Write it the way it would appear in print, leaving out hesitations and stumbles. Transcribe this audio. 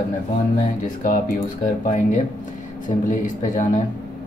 अपने फ़ोन में, जिसका आप यूज़ कर पाएंगे। सिंपली इस पे जाना है।